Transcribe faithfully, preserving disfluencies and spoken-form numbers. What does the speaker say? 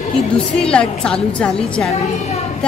की दुसरी लाट चालू झाली ज्यावेळी.